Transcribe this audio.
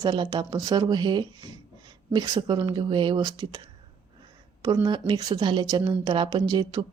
चला आता आपण सर्व हे मिक्स करून घेऊया व्यवस्थित. पूर्ण मिक्स झाल्याच्या नंतर आपण जे तूप